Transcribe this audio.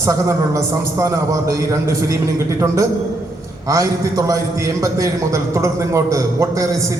സഹനടനുള്ള സംസ്ഥാന അവാർഡ് ഈ രണ്ട് ഫിലിമിനും കിട്ടിയിട്ടുണ്ട്. 1987 മുതൽ തുടർന്നിങ്ങോട്ട് ഒട്ടേറെ.